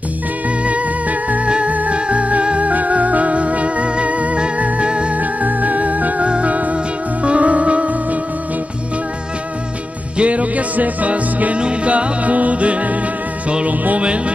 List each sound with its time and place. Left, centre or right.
0.7 s music: right
5.2 s music: right
10.1 s music: right
13.9 s speech: right